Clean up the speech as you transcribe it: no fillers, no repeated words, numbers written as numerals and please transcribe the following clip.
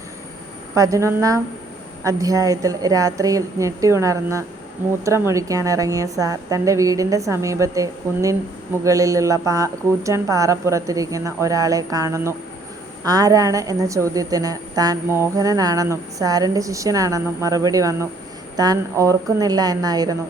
11-ാം അധ്യായത്തിൽ രാത്രിയിൽ ഞെട്ടിയുണർന്ന് മൂത്രമൊഴിക്കാനിറങ്ങിയ സാർ തന്റെ വീടിന്റെ സമീപത്തെ കുന്നിൻ മുകളിലുള്ള കൂറ്റൻ പാറപ്പുറത്തിരിക്കുന്ന ഒരാളെ കാണുന്നു. ആരാണ് എന്ന ചോദ്യത്തിന് താൻ മോഹനനാണെന്നും സാറിന്റെ ശിഷ്യനാണെന്നും മറുപടി വന്നു. താൻ ഓർക്കുന്നില്ല എന്നായിരുന്നു.